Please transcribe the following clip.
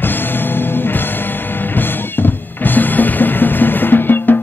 (no speech)